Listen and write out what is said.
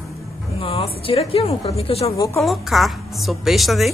Nossa, tira aqui, amor, pra mim que eu já vou colocar. Sou besta, né?